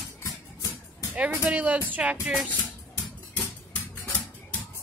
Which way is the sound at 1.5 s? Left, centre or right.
Centre.